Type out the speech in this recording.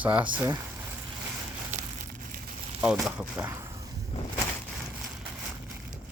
আছে। ও দেখো।